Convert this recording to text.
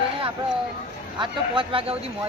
આપણે આજ તો 5 વાગ્યા સુધી.